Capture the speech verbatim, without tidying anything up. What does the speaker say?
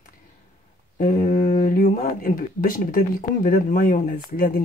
آه اليوم باش نبدا لكم نبدا بالمايونيز اللي غادي.